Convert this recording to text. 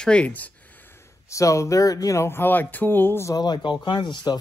Trades. So they're, you know, I like tools. I like all kinds of stuff.